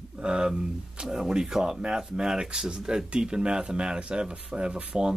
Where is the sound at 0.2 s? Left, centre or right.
Centre.